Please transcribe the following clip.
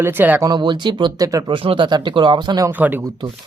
বলেছি আর এখনও বলছি, প্রত্যেকটা প্রশ্ন তার চারটি করে অপশান এবং সঠিক উত্তর।